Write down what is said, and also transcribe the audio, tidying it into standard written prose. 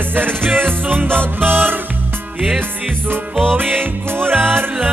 Sergio es un doctor y él sí supo bien curarla.